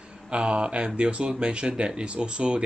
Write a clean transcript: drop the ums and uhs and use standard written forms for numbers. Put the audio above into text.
And they also mentioned that it's also